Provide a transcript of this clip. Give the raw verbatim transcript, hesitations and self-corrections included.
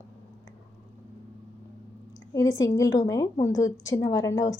ఇది సింగిల్ రూమే, ముందు చిన్న వరండా.